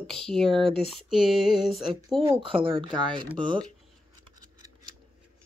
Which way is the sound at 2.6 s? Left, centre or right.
Centre.